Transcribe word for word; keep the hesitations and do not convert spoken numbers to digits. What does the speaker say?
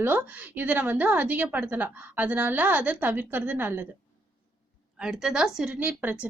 இதனை வந்து அதிகப்படுத்தலாம். அதனால அதை தவிர்க்கிறது நல்லது. அடுத்ததா சிறுநீர் பிரச்சனை.